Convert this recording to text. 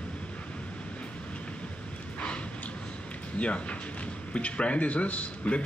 Yeah. Which brand is this?